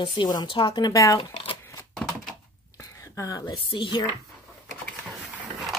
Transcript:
See what I'm talking about. Let's see here.